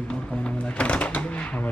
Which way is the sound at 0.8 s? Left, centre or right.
Left.